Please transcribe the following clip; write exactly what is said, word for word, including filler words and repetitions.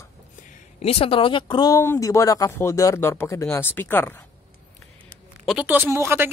Ini center locknya chrome, di bawah ada cup holder, door pocket dengan speaker. Untuk tuas membuka.